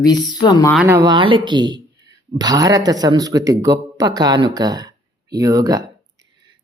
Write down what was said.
విశ్వమానవాళికి భారత సంస్కృతి గొప్ప కానుక యోగా.